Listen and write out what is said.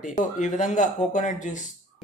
So ఈ విధంగా coconut juice.